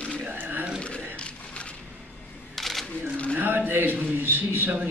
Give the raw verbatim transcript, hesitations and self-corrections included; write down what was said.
I, you know, nowadays when you see somebody.